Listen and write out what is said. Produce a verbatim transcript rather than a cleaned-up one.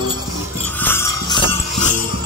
(no speech)